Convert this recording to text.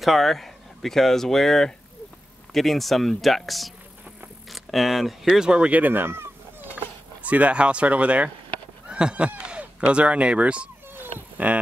Car because we're getting some ducks. And here's where we're getting them. See that house right over there? Those are our neighbors.